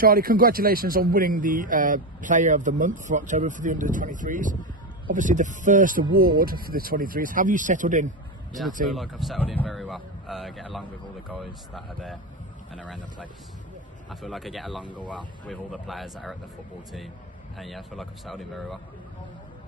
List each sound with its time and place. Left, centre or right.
0.0 s a man's voice: right
8.8 s speech: centre
14.8 s speech: centre
15.4 s speech: centre
17.6 s speech: centre